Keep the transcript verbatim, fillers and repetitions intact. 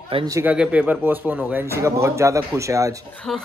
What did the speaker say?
अंशिका के paper postpone हो गए। अंशिका बहुत ज्यादा खुश है आज।